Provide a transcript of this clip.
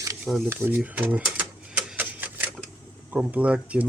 Далі поїхали. В комплекті.